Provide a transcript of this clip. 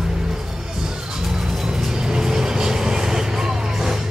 (no speech)